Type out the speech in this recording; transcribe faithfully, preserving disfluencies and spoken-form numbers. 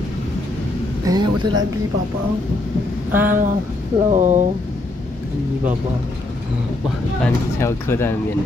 哎，我的蓝皮宝宝啊，Hello，蓝皮宝宝，哇，蓝皮才要刻在那边呢。